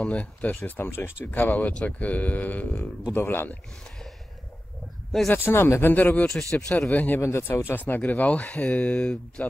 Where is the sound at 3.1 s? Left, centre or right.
Left.